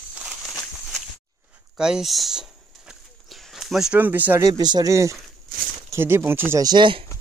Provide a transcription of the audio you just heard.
Guys, mushroom bisari bisari kheti pongchi jaise.